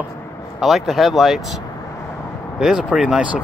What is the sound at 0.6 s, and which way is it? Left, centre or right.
Speech, centre.